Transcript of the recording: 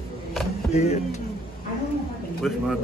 Here with my